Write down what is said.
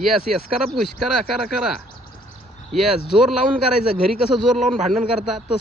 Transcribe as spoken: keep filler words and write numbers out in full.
Yes yes करा push, करा करा करा. येस, जोर लावून करायचं. घरी कसं जोर लावून भांडण करता.